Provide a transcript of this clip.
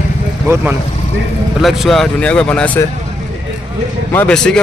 বহুত মানুহ। এইবিলাক চোৱা, ধুনীয়াকৈ বনাইছে। মই বেছিকৈ।